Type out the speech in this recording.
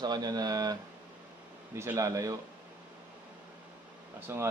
Sa kanya na hindi siya lalayo. Kaso nga